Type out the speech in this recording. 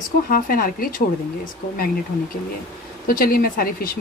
इसको half an hour के लिए छोड़ देंगे इसको मैरिनेट होने के लिए। तो चलिए मैं सारी फ़िश।